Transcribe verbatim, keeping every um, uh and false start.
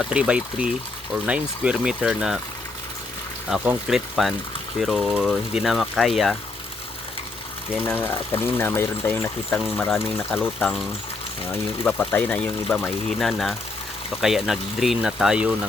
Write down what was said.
three by three or nine square meter na uh, concrete pond, pero hindi na makaya. Kaya na kanina mayroon tayong nakitang maraming nakalutang, uh, yung iba patay na, yung iba mahihina na. So kaya nag-drain na tayo ng